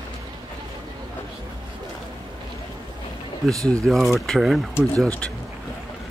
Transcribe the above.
This is our train. We just